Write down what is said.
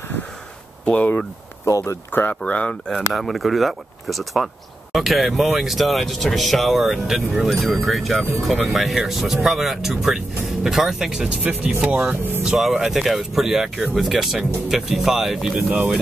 Blowed all the crap around, and now I'm gonna go do that one because it's fun. Okay, mowing's done. I just took a shower and didn't really do a great job of combing my hair, so it's probably not too pretty. The car thinks it's 54, so I think I was pretty accurate with guessing 55, even though it